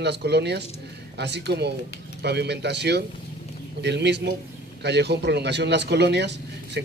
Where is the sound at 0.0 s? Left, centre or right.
Right.